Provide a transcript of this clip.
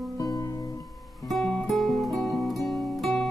(no speech)